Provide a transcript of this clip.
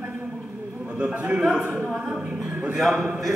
Необходимо будет адаптацию, но она примет.